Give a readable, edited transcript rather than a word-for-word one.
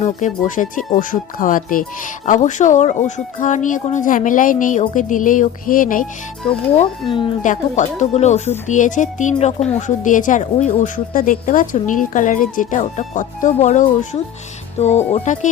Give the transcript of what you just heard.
ওকে বসেছি ওষুধ খাওয়াতে। অবশ্য ওর ওষুধ খাওয়া নিয়ে কোনো ঝামেলাই নেই, ওকে দিলেই ও খেয়ে নেয়। তবুও দেখো কতগুলো ওষুধ দিয়েছে, 3 রকম ওষুধ দিয়েছে। আর ওই ওষুধটা দেখতে পাচ্ছ নীল কালারের যেটা, ওটা কত বড় ওষুধ। তো ওটাকে